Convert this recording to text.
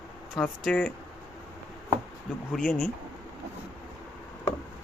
ফার্স্টে একটু ঘুরিয়ে নিই।